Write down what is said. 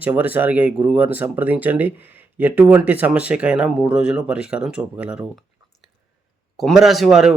చివరిసారిగా ఈ గురువుగారిని సంప్రదించండి. ఎటువంటి సమస్యకైనా 3 రోజుల్లో పరిష్కారం చూపగలరు. కుంభరాశి వారు.